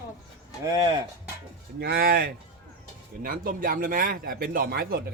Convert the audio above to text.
เออเป็นไง เหมือนน้ำต้มยำเลยไหมแต่เป็นดอกไม้สด